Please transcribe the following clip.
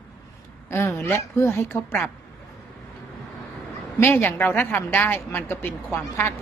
และเพื่อให้เขาปรับ แม่อย่างเราถ้าทำได้มันก็เป็นความภาค